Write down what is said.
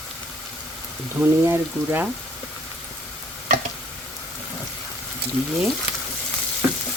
ধনিয়ার গুঁড়া দিয়ে।